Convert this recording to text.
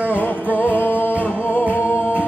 Ο κορμός.